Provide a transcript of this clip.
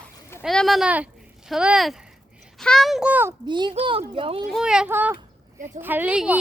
왜냐면은 저는 한국, 미국, 영국에서 달리기.